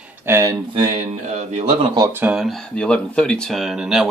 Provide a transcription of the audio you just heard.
And then the 11 o'clock turn, the 11:30 turn, and now